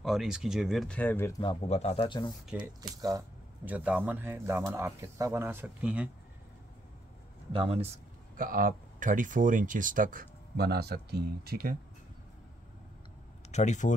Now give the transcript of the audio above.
और इसकी जो विड्थ है, विड्थ मैं आपको बताता चलूँ कि इसका जो दामन है, दामन आप कितना बना सकती हैं। दामन इसका आप 34 इंचेस तक बना सकती हैं, ठीक है। 34।